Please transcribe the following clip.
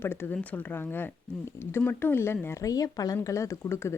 படுத்துதுன்னு சொல்கிறாங்க. இது மட்டும் இல்லை, நிறைய பலன்களை அது கொடுக்குது.